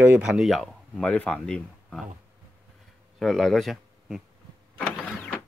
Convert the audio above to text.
要噴啲油，唔係啲飯黏啊。再嚟多次。嗯。